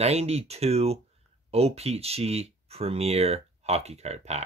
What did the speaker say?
92 O-Pee-Chee Premier Hockey Card Pack.